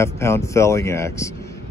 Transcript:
Half-pound felling axe.